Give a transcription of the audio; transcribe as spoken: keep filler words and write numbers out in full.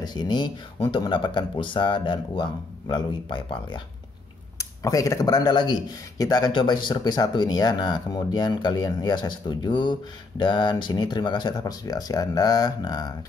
Di sini untuk mendapatkan pulsa dan uang melalui PayPal ya. Oke, kita ke beranda lagi. Kita akan coba isi survei satu ini ya. Nah, kemudian kalian ya saya setuju dan sini terima kasih atas partisipasi Anda. Nah,